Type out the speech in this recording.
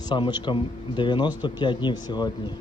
Самочкам 95 днів сьогодні.